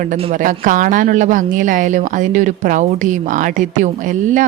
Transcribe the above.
ഉണ്ടെന്ന് പറയാം. കാണാനുള്ള ഭംഗിയിലായാലും അതിന്റെ ഒരു പ്രൗഢിയും ആഠിത്യവും എല്ലാം.